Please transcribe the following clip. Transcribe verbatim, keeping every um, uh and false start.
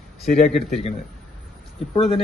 ശരിയാക്കി എടുത്തിരിക്കുന്നത്. ഇപ്പോഴും ഇതിന്.